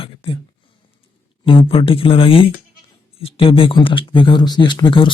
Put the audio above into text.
ಆಗುತ್ತೆ. ನೀವು ಪರ್ಟಿಕ್ಯುಲರ್ ಆಗಿ ಇಷ್ಟೇ ಬೇಕು ಅಂತ ಅಷ್ಟು ಬೇಕಾದರೂ, ಎಷ್ಟು ಬೇಕಾದರೂ.